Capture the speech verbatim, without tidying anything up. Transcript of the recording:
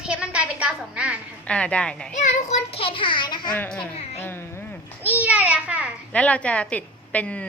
เทปมันกลายเป็นกาวสองหน้านะคะ อ่าได้ไหน นี่ค่ะทุกคนแขนหายนะคะ เออ แขนหาย เออ นี่ได้แล้วค่ะ แล้วเราจะติดเป็น